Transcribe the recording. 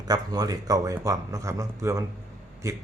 กลับหัวเลขเก้าไว้พร้อมเนาะครับเนาะเพื่อมันพลิก